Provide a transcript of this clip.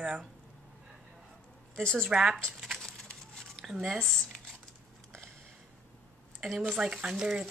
Though. This was wrapped in this, and it was like under